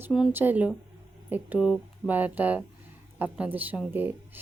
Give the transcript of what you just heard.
মন চাইলো একটু বাড়াটা আপনাদের সঙ্গে।